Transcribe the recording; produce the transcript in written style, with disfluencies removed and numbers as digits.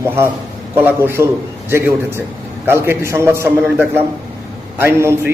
মহা কলাকৌশল জেগে উঠেছে। কালকে একটি সংবাদ সম্মেলন দেখলাম, আইনমন্ত্রী।